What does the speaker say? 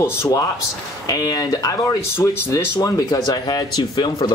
Swaps, and I've already switched this one because I had to film for the